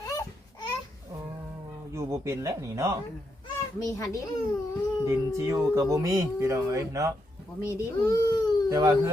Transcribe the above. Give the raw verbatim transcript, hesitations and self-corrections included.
โอ้อยู่บ่เป็นแล้วนี่เนาะ มีหาดิน ดินที่อยู่ก็บ่มีพี่น้องเอ้ยเนาะ บ่มีดิน แต่ว่าเฮือ